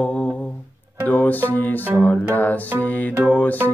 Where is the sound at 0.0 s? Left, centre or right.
Centre.